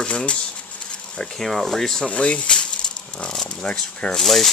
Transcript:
Versions that came out recently. An extra pair of lace.